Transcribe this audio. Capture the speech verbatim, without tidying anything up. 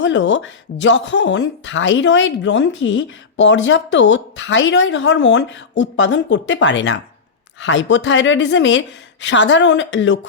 হলো যখন থাইরয়েড গ্রন্থি পর্যাপ্ত থাইরয়েড হরমোন উৎপাদন করতে পারে না। হাইপোথাইরয়েডিজমের সাধারণ লক্ষণ।